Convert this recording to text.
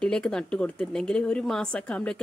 ലേക്ക് നട്ട് കൊടുത്തിട്ടുണ്ടെങ്കിൽ ഒരു മാസമൊക്കെ ആകുമ്പോഴേക്ക്.